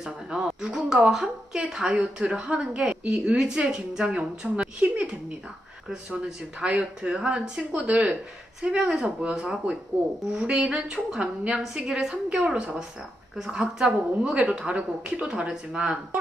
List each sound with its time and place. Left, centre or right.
0.0 s a woman's voice: centre
6.6 s a woman's voice: centre